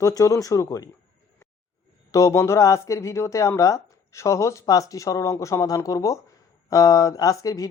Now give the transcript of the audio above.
তো চলুন শুরু করি। তো বন্ধুরা, আজকের ভিডিওতে আমরা সহজ পাঁচটি সরল অঙ্ক সমাধান করব। আজকের।